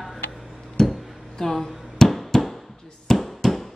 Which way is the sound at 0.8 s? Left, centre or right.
Centre.